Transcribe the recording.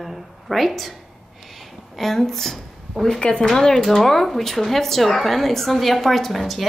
Right? And we've got another door which we'll have to open. It's not the apartment yet.